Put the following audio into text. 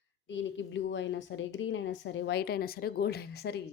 దీనికి బ్లూ అయినా సరే, గ్రీన్ అయినా సరే, వైట్ అయినా సరే, గోల్డ్ అయినా సరే.